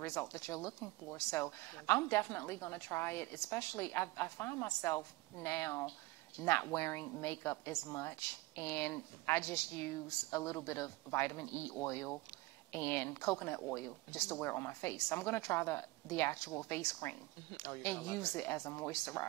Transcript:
Result that you're looking for. So I'm definitely going to try it, especially I find myself now not wearing makeup as much, and I just use a little bit of vitamin E oil and coconut oil just to wear on my face. I'm going to try the actual face cream and use it as a moisturizer.